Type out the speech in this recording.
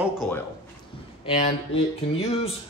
Oil. And it can use